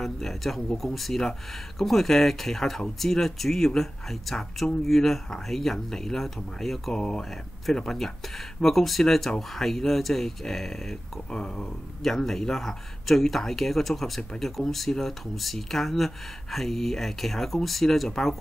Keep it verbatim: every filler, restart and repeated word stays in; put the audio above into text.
誒即係控股公司啦。咁佢嘅旗下投資咧，主要咧係集中於咧嚇喺印尼啦，同埋一個誒菲律賓嘅。咁啊公司咧就係咧即係誒誒印尼啦嚇最大嘅一個綜合食品嘅公司啦。同時間咧係誒旗下嘅公司咧就包括。